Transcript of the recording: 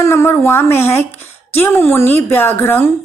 Number 1 में है किम मुनि व्याघ्रं।